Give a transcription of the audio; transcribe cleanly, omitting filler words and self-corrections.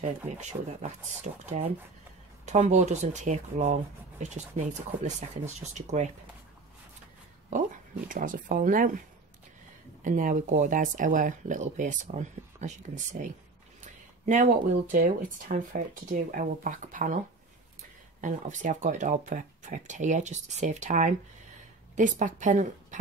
To make sure that that's stuck down. Tombow doesn't take long, it just needs a couple of seconds just to grip. Oh, my drawers are falling out. And there we go, there's our little base on, as you can see. Now what we'll do, it's time for it to do our back panel. And obviously I've got it all prepped here just to save time. This back panel